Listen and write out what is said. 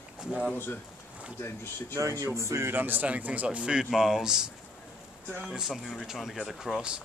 Knowing your food, understanding things like food miles is something that we're trying to get across.